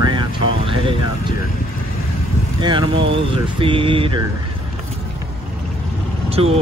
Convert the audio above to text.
Ranch hauling hay out to your animals or feed or tool.